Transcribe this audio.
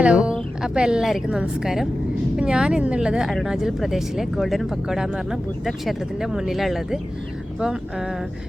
Hello, അപ്പോൾ എല്ലാവർക്കും നമസ്കാരം. അപ്പം ഞാൻ ഇന്നുള്ളത് അരുണാചൽ പ്രദേശിലെ ഗോൾഡൻ പഗോഡ എന്ന് പറഞ്ഞ ബുദ്ധക്ഷേത്രത്തിന്റെ മുന്നിലുള്ളത്. അപ്പം